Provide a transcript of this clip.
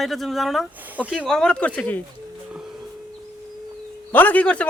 এটা তুমি জানো না? ও কি অপরাধ করছে কি বলো, কি করছে?